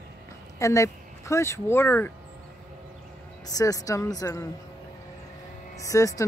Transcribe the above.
And they push water systems and systems.